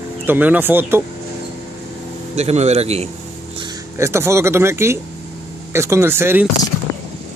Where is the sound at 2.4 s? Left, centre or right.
Right.